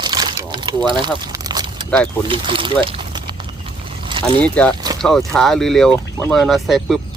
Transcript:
สองตัวนะครับ ได้ผลจริงๆด้วย อันนี้จะเข้าช้าหรือเร็ว มันมาใส่ปุ๊บ